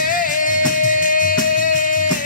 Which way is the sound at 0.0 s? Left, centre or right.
Left.